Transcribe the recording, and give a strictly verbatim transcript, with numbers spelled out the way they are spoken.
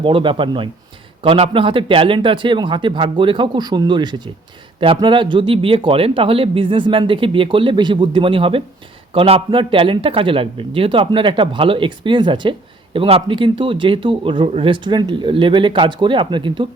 বড় ব্যাপার নয়, কারণ আপনার হাতে ট্যালেন্ট আছে এবং হাতে ভাগ্যরেখাও খুব সুন্দর এসেছে। তাই আপনারা যদি বিয়ে করেন, তাহলে বিজনেসম্যান দেখে বিয়ে করলে বেশি বুদ্ধিমানী হবে, কারণ আপনার ট্যালেন্টটা কাজে লাগবে। যেহেতু আপনার একটা ভালো এক্সপিরিয়েন্স আছে এবং আপনি কিন্তু যেহেতু রেস্টুরেন্ট লেভেলে কাজ করে আপনার কিন্তু।